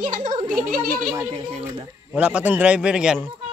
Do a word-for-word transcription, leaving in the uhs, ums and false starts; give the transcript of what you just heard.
Wala pa tong driver yan.